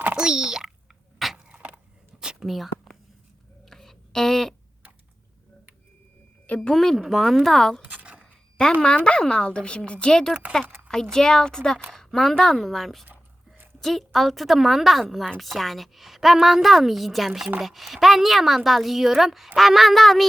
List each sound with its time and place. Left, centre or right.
0.2 s a child's voice: centre
1.5 s a sound: right
2.5 s whispering: centre
3.7 s a sound: centre
6.6 s a woman's voice: centre
7.8 s zipper: right
8.6 s a woman's voice: centre